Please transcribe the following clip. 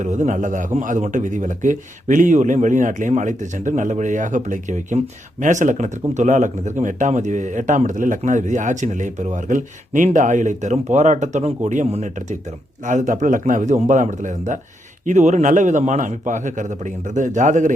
பெறுவது நல்லதாகும். அது மட்டும் விதிவிலக்கு. வெளியூர்லையும் வெளிநாட்டிலையும் அழைத்து சென்று நல்லபடியாக பிழைக்க வைக்கும். மேச லக்னத்திற்கும் துலா லக்னத்திற்கும் எட்டாம் இடத்துல லக்னாதிபதி ஆட்சி நிலையை பெறுவார்கள். நீண்ட ஆயுளை தரும், போராட்டத்துடன் கூடிய முன்னேற்றத்தை தரும். அது தப்பில் லக்னாதிபதி 9ஆம் இடத்துல இருந்தால் இது ஒரு நல்ல விதமான அமைப்பாக கருதப்படுகின்றது. ஜாதகர்.